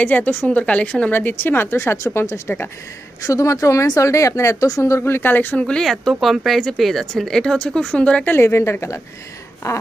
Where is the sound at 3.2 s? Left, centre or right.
Left.